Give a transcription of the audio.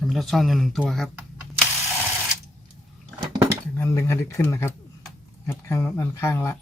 จะมีน็อตซ่อนอยู่หนึ่งตัวครับ จากนั้นดึงฮาร์ดดิสก์ขึ้นนะครับ งัดข้างด้านข้างละ